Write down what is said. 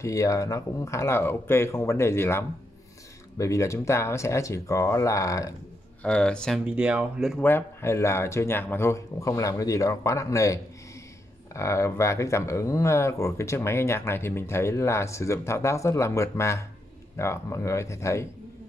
Thì nó cũng khá là ok, không có vấn đề gì lắm. Bởi vì là chúng ta sẽ chỉ có là xem video, lướt web hay là chơi nhạc mà thôi, cũng không làm cái gì đó quá nặng nề. Và cái cảm ứng của cái chiếc máy nghe nhạc này thì mình thấy là sử dụng thao tác rất là mượt mà. Đó, mọi người có thể thấy.